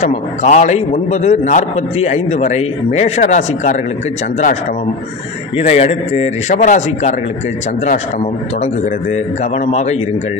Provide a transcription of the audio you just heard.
காலை 9:45 வரை மேஷ ராசிக்காரர்களுக்கு சந்திராஷ்டமம். இதை அடுத்து ரிஷபராசிக்காரர்களுக்கு சந்திராஷ்டமம் தொடங்குகிறது. கவனமாக இருங்கள்.